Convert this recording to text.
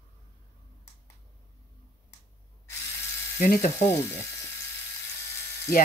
You need to hold it. Yeah.